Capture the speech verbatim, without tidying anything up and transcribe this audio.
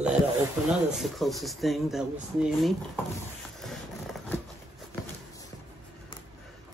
Letter opener, that's the closest thing that was near me.